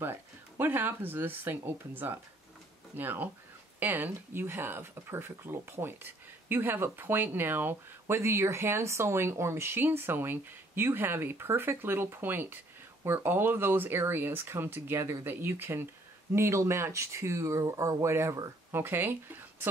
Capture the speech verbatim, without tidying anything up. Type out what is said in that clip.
But what happens is this thing opens up now, and you have a perfect little point. You have a point now, whether you're hand sewing or machine sewing, you have a perfect little point where all of those areas come together that you can needle match to or, or whatever, okay? So